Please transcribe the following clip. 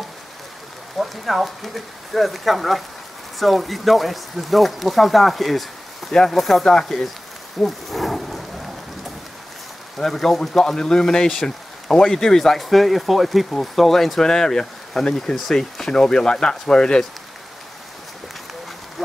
Watch it now, keep the camera. So you notice there's no, look how dark it is. Yeah, look how dark it is. Whoa. And there we go, we've got an illumination. And what you do is like 30 or 40 people will throw that into an area, and then you can see Chernobyl, like that's where it is.